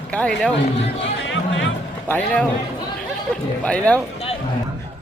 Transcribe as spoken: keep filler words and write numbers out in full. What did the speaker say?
ใกล้แล้ว ไปแล้ว ไปแล้ว